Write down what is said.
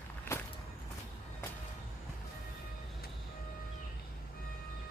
(no speech)